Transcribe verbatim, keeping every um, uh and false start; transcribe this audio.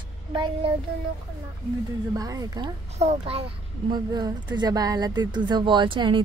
बाळा नको ना. मी तुझं बाळ आहे का? हो बाळा. मग अ, तुझ्या बाळाला ते तुझं वॉच आणि.